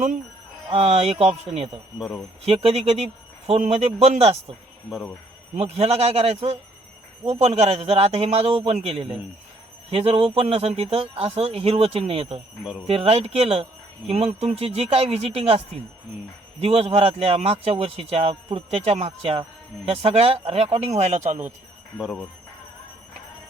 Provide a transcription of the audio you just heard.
म्हणून एक ऑप्शन येतं. हे कधी कधी फोनमध्ये बंद असतं. मग ह्याला काय करायचं? ओपन करायचं. जर आता हे माझं ओपन केलेलं आहे, हे जर ओपन नसेल, तिथं असं हिरवं चिन्ह येतं. ते राईट केलं की मग तुमची जी काय व्हिजिटिंग असतील दिवसभरातल्या, मागच्या वर्षीच्या, त्याच्या मागच्या, ह्या सगळ्या रेकॉर्डिंग व्हायला चालू होते.